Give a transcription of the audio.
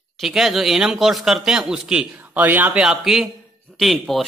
ठीक है, जो एएनएम कोर्स करते हैं उसकी, और यहाँ पे आपकी 3 पोस्ट।